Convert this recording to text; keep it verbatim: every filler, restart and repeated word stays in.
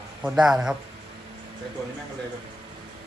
Honda นะครับ แต่ตัวนี้แม่งก็เลยแบบ